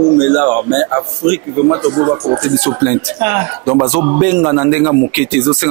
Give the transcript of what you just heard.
Umela, mais Afrique vraiment tobo baporte biso plainte. Donc bazobenga na ndenge moke te, ezosenga.